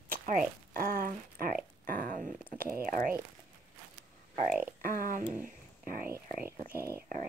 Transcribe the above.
Alright, alright, okay, alright. Alright, alright, okay, alright.